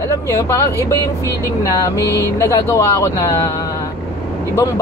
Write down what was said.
Alam niyo, parang iba yung feeling na may nagagawa ako na ibang